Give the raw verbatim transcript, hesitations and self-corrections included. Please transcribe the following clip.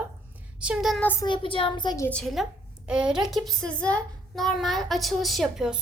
Şimdi nasıl yapacağımıza geçelim. Ee, rakip size normal açılış yapıyor.